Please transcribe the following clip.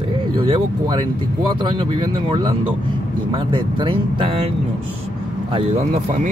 Yo llevo 44 años viviendo en Orlando y más de 30 años ayudando a familias.